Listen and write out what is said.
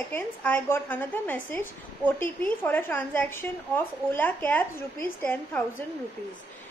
Seconds, I got another message, OTP for a transaction of Ola Cabs rupees 10,000 rupees.